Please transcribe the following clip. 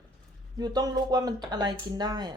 อยู่ต้องรู้ว่ามันอะไรกินได้อะ